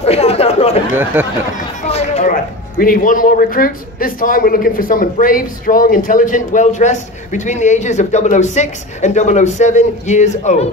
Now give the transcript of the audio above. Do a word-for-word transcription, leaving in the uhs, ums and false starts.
All right. All right. We need one more recruit. This time we're looking for someone brave, strong, intelligent, well-dressed, between the ages of double oh six and double oh seven years old.